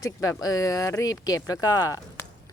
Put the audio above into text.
แบบรีบเก็บแล้วก็